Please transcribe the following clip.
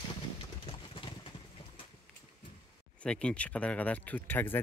سی کن چقدر قدر توت تک زد.